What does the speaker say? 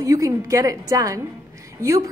You can get it done. You